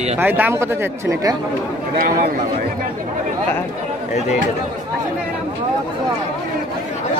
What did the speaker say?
ভাই দাম কত চাচ্ছেন এটা? এটা আমার না ভাই, এই যে এটা।